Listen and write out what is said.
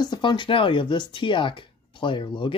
What is the functionality of this TEAC player, Logan?